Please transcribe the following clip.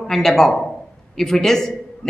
and above. If it is,